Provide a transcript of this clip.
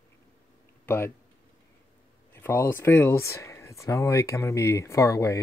But if all else fails, it's not like I'm going to be far away.